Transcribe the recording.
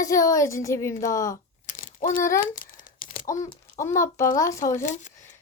안녕하세요, 예진TV입니다. 오늘은 엄마 아빠가 사오신